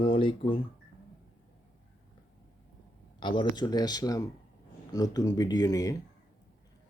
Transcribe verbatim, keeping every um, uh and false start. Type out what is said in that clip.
আলাইকুম। আবারও চলে আসলাম নতুন ভিডিও নিয়ে।